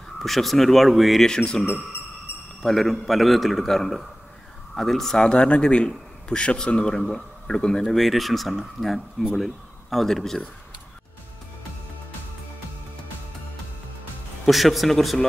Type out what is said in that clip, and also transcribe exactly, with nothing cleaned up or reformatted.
പുഷപ്സിന് ഒരുപാട് വേരിയേഷൻസ് ഉണ്ട്, പലരും പല വിധത്തിലെടുക്കാറുണ്ട്. അതിൽ സാധാരണഗതിയിൽ പുഷപ്സ് എന്ന് പറയുമ്പോൾ എടുക്കുന്നതിന്റെ വേരിയേഷൻസാണ് ഞാൻ മുകളിൽ അവതരിപ്പിച്ചത്. പുഷപ്സിനെ കുറിച്ചുള്ള.